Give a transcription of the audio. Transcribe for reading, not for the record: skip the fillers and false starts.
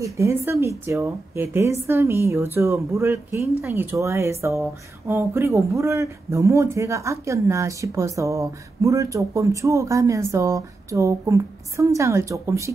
이 댄섬 있죠. 예, 댄섬이 요즘 물을 굉장히 좋아해서 그리고 물을 너무 제가 아꼈나 싶어서 물을 조금 주어가면서 조금 성장을 조금.